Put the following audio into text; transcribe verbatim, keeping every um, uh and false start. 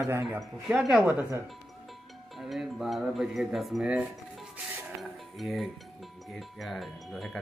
चाहेंगे आपको क्या क्या हुआ था सर? अरे बारह बज के दस में ये गेट का लोहे का।